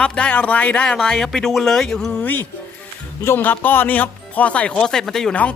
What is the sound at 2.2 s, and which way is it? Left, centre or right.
Speech, left.